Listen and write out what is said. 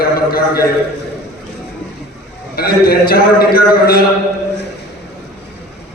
आपण काम केलं आणि त्यांच्यावर टीका करणं.